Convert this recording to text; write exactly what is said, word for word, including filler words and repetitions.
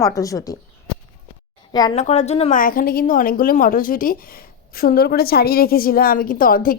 মটরশুঁটি। রান্না করার জন্য মা এখানে কিন্তু অনেকগুলো মটরশুঁটি সুন্দর করে ছাড়িয়ে রেখেছিল, আমি কিন্তু অর্ধেক।